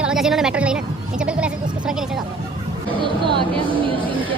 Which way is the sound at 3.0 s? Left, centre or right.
Centre.